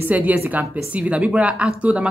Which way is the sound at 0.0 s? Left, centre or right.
Right.